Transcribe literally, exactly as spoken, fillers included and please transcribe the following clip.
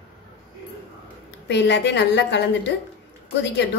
இப்போ எல்லாத்தையும் நல்லா கலந்துட்டு கொதிக்கட்டும்.